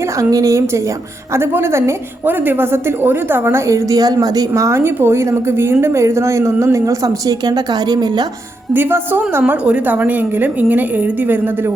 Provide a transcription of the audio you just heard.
അങ്ങനെയും ചെയ്യാം. അതുപോലെ തന്നെ ഒരു ദിവസത്തിൽ ഒരു തവണ എഴുതിയാൽ മതി. മാഞ്ഞു പോയി നമുക്ക് വീണ്ടും എഴുതണോ എന്നൊന്നും നിങ്ങൾ സംശയിക്കേണ്ട കാര്യമില്ല. ദിവസവും നമ്മൾ ഒരു തവണയെങ്കിലും ഇങ്ങനെ എഴുതി വരുന്നതിലൂടെ.